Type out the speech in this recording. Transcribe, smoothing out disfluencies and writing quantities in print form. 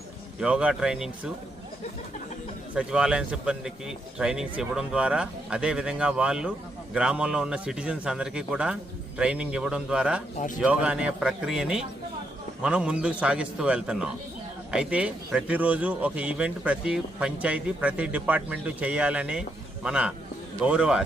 Yoga trainings సచివాలయం సిబ్బందికి trainings ఇవ్వడం ద్వారా, అదేవిధంగా వాళ్ళు గ్రామంలో ఉన్న సిటిజన్స్ అందరికీ కూడా ట్రైనింగ్ ఇవ్వడం ద్వారా యోగా అనే ప్రక్రియని మనం ముందుకు సాగిస్తూ వెళ్తున్నాం. అయితే ప్రతిరోజు ఒక ఈవెంట్ ప్రతి పంచాయతీ, ప్రతి డిపార్ట్మెంటు చేయాలని మన గౌరవ.